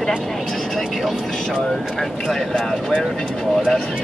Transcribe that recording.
Just take it off the show and play it loud wherever you are. That's the